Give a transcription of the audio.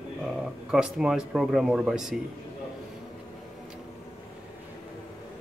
customized program or by C.